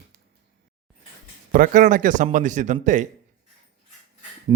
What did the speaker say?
ಪ್ರಕರಣಕ್ಕೆ ಸಂಬಂಧಿಸಿದಂತೆ.